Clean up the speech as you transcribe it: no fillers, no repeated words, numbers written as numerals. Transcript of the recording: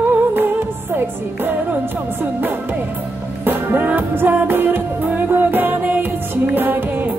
섹시 때론 청순한데 남자들은 울고 가네 유치하게.